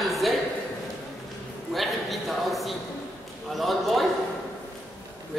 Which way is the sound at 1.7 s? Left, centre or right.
Centre.